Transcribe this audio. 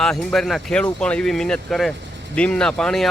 આ હિંબરના ખેડૂ પણ એવી મહેનત કરે, ડીમના પાણી.